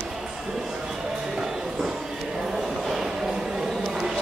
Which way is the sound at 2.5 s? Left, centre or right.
Centre.